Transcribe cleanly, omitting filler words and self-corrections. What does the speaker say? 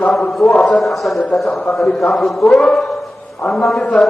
काम करतो, अशा अशा नेत्याच्या हाताखाली काम करतो. अण्णांनी साहेब.